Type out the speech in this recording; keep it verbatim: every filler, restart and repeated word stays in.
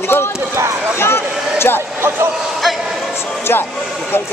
You got to, Jack. Jack, you've got to.